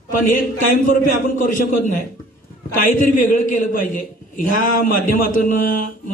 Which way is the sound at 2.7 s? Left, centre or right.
Left.